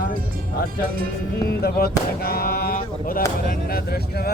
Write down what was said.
అత్యంతపుత్రకా ఉదకరణ దృష్టి.